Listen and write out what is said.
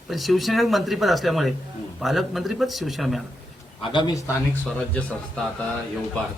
पण शिवसेना मंत्रीपद असल्यामुळे पालकमंत्रीपद शिवसेना मिळालं. आगामी स्थानिक स्वराज्य संस्था आता येऊ पाहत.